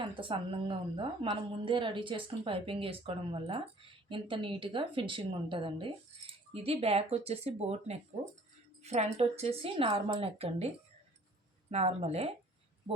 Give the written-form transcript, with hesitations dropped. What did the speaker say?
ఎంత సన్నంగా ఉందో. మనం ముందే రెడీ చేసుకుని పైపింగ్ వేసుకోవడం వల్ల ఇంత నీట్గా ఫినిషింగ్ ఉంటుందండి. ఇది బ్యాక్ వచ్చేసి boat neck, front వచ్చేసి నార్మల్ నెక్ అండి, నార్మలే.